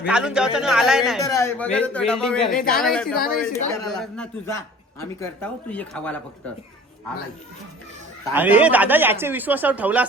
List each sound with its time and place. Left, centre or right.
0.0 s speech: centre
2.6 s speech: left
2.8 s speech: centre
8.3 s speech: centre